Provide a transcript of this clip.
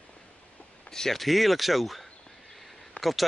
Het is echt heerlijk zo. Ik had